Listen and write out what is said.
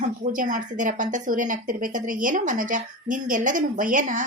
ಪೂಜೆ ಮಾಡಿಸಿದಾರಪ್ಪ ಅಂತ ಸೂರ್ಯನ ಆಗ್ತಿರ್ಬೇಕಾದ್ರೆ, ಏನೋ ಮನೋಜ, ನಿನ್ಗೆಲ್ಲದನ್ನು ಭಯನಾ?